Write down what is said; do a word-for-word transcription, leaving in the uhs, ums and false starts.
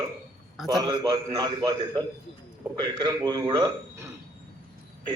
వాళ్ళది బాధ్యత, నాది బాధ్యత. ఒక ఎకరం భూమి కూడా.